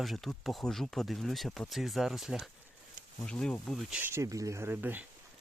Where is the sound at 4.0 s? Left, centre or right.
Right.